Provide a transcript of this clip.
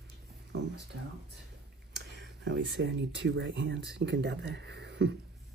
Almost out. I always say I need two right hands. You can dab there.